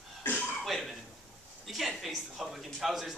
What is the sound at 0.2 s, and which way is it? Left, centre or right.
Cough, left.